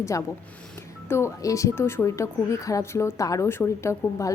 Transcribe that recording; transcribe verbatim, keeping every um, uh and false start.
যাব। তো এসে তো শরীরটা খুবই খারাপ ছিল, তারও শরীরটা খুব ভালো।